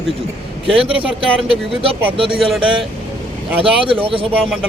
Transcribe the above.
കേന്ദ്ര സർക്കാരിന്റെ വിവിധ പദ്ധതികളുടെ അതാത് ലോക്സഭാ മണ്ഡലം.